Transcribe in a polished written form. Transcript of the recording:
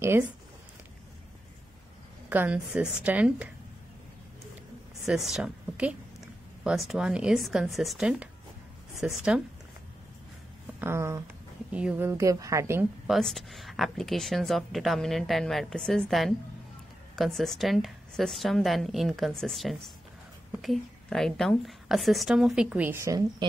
Is consistent system. Okay, first one is consistent system. You will give heading first, applications of determinant and matrices, then consistent system, then inconsistent. Okay, write down a system of equation.